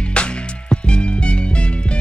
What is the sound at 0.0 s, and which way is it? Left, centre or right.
Music, left.